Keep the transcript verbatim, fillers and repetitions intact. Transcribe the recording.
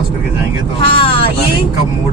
करके जाएंगे तो हाँ, ये कब।